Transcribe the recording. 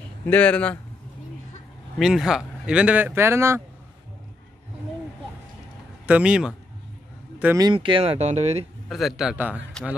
എന്റെ പേരെന്നാ? മിൻഹ. ഇവന്റെ പേരെന്നാ? തമീമ. തമീം കെ എന്നാട്ടോ അവന്റെ പേര്. സെറ്റാട്ടാ. നല്ല.